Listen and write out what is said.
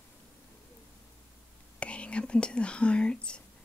Guiding up into the heart.